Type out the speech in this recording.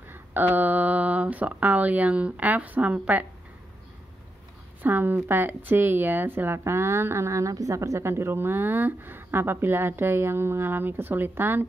Soal yang F sampai J ya. Silakan anak-anak bisa kerjakan di rumah. Apabila ada yang mengalami kesulitan,